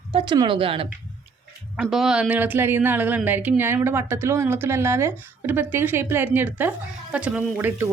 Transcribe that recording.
പച്ചമുളകാണ്. അപ്പോൾ നീളത്തിലരിയുന്ന ആളുകളുണ്ടായിരിക്കും. ഞാനിവിടെ വട്ടത്തിലോ നീളത്തിലോ അല്ലാതെ ഒരു പ്രത്യേക ഷേപ്പിൽ അരിഞ്ഞെടുത്ത പച്ചമുളകും കൂടെ ഇട്ട്.